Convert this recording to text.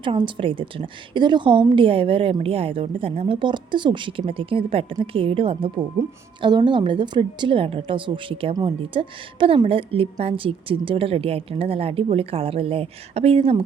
Transfer ചെയ്തിട്ടുണ്ട്. ഇതൊരു home DIY remedy ആയതുകൊണ്ട് തന്നെ നമ്മൾ പുറത്ത് സൂക്ഷിക്കുമ്പോഴത്തേക്കും ഇത് പെട്ടെന്ന് കേട് വന്ന് പോകും. അതുകൊണ്ട് നമ്മളിത് ഫ്രിഡ്ജിൽ വേണം കേട്ടോ സൂക്ഷിക്കാൻ വേണ്ടിയിട്ട്. ഇപ്പോൾ നമ്മുടെ lip and cheek tint ഇവിടെ റെഡി ആയിട്ടുണ്ട്. നല്ല അടിപൊളി കളറല്ലേ. അപ്പോൾ ഇത് നമുക്ക്